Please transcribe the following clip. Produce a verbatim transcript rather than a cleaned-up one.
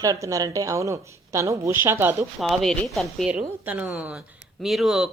మాట్లాడుతున్నారంటే, అవును, తను ఉషా కాదు, కావేరి తన పేరు. తను మీరు.